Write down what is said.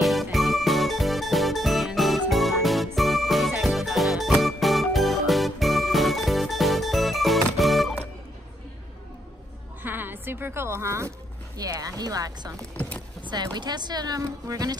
Thing. And some hard ones. These actually light up. Hold on. Super cool, huh? Yeah, he likes them. So we tested them. We're going to